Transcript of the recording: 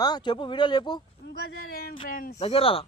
చెప్పు, వీడియోలు చెప్పు. ఇంకోసారి ఏం ఫ్రెండ్స్? దగ్గర రారా.